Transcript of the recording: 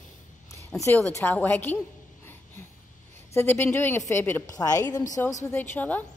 And see all the tail wagging? So they've been doing a fair bit of play themselves with each other.